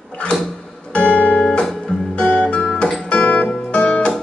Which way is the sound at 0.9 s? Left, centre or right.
Left.